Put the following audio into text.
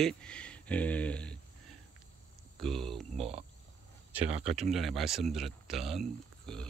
그 뭐 제가 아까 좀 전에 말씀드렸던 그